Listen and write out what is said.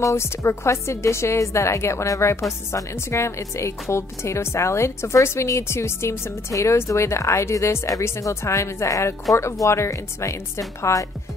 Most requested dishes that I get whenever I post this on Instagram, it's a cold potato salad. So first we need to steam some potatoes. The way that I do this every single time is I add a quart of water into my Instant Pot.